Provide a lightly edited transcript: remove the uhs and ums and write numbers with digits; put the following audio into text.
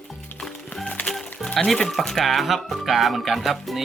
อันนี้เป็นปากกาครับปากกาเหมือนกันครับน